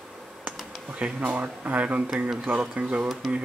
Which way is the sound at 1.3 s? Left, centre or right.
Right.